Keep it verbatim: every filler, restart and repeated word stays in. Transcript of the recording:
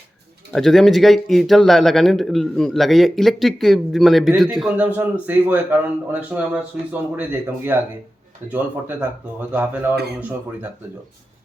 আর যদি আমি জিগাই, এটা লাগানোর লাগাইয়া ইলেকট্রিক মানে বিদ্যুৎ electric consumption save হয়, কারণ অনেক সময় আমরা সুইচ অন করে যেতাম গিয়ে আগে, তো জল পড়তে থাকতো, হয়তো half an hour কোনো সময় পড়ে থাকতো জল।